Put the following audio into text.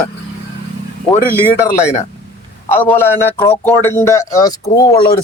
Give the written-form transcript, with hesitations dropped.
ഒരു leader line, അതുപോലെ തന്നെ ക്രോക്കോഡിലിന്റെ സ്ക്രൂ ഉള്ള ഒരു